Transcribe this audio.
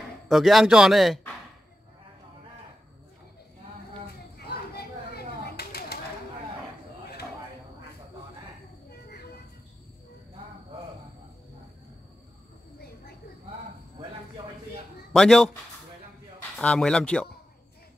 Ở cái ang tròn này. Bao nhiêu? À, 15 triệu.